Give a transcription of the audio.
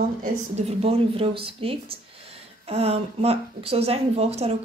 Is De Verborgen Vrouw Spreekt. Maar ik zou zeggen, volg daar ook.